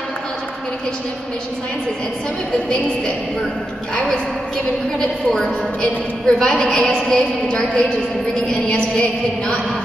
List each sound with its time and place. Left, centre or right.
4.9 s a woman's voice: centre
8.5 s music: centre